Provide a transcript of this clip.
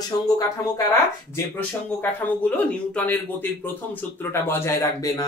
প্রসঙ্গ কাঠামো কারা? যে প্রসঙ্গ কাঠামোগুলো নিউটনের গতির প্রথম সূত্রটা বজায় রাখবে না।